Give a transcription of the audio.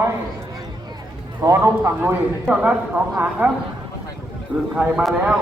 สอนกสั่งลุยเที่ยวนั้นสองหางครับ อึ่งไข่มาแล้ว